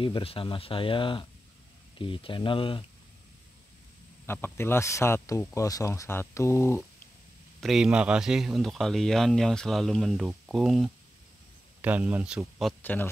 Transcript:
Bersama saya di channel Napak Tilas 101. Terima kasih untuk kalian yang selalu mendukung dan mensupport channel.